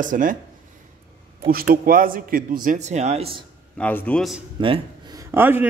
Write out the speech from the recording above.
Né? Custou quase o que? R$ 200 as duas, né? Ah, Juninho,